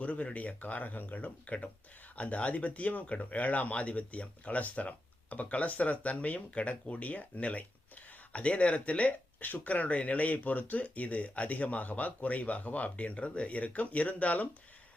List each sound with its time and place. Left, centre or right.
0.0 s speech: left